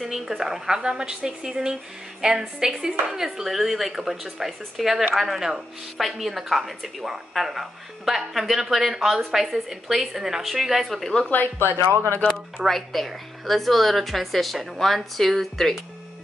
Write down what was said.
Because I don't have that much steak seasoning, and steak seasoning is literally like a bunch of spices together. I don't know. Fight me in the comments if you want. I don't know. But I'm gonna put in all the spices in place and then I'll show you guys what they look like, but they're all gonna go right there. Let's do a little transition. 1, 2, 3.